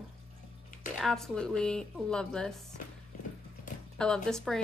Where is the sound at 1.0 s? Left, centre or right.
Centre.